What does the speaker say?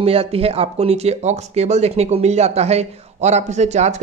मिल जाती है। आपको नीचे ऑक्स केबल देखने को मिल जाता है और आप इसे चार्ज।